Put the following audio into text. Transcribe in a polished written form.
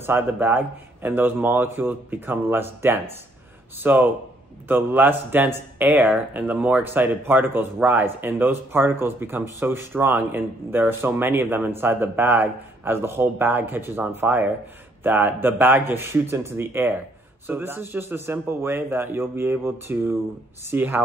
Inside the bag, and those molecules become less dense. So the less dense air and the more excited particles rise, and those particles become so strong, and there are so many of them inside the bag as the whole bag catches on fire, that the bag just shoots into the air. So this is just a simple way that you'll be able to see how